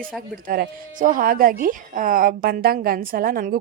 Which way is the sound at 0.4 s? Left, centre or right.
Right.